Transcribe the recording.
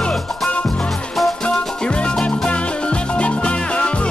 Erase that frown and let's get down.